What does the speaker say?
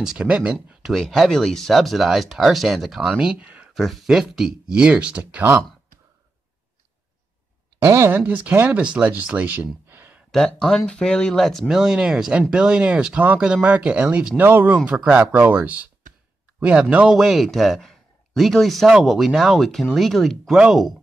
Commitment to a heavily subsidized tar sands economy for 50 years to come. And his cannabis legislation that unfairly lets millionaires and billionaires conquer the market and leaves no room for craft growers. We have no way to legally sell what we can legally grow.